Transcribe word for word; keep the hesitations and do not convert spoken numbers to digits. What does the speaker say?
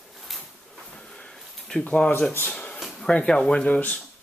Two closets, crank out windows.